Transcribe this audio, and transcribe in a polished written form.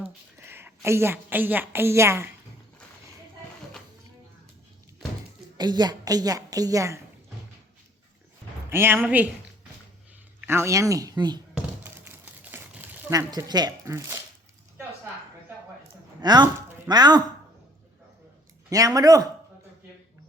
ไอ้ยะ ไอ้ยะ ไอ้ยะ ไอ้ยะ ไอ้ยะ ไอ้ยะ เอาย่างมาพี้ เอาอีหยังนี่ นี่ น้ำแซ่บๆ เอา มาเอา ย่างมาดู